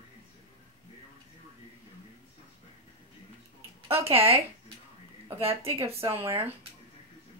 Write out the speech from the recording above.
Okay. Okay, I think I'm somewhere.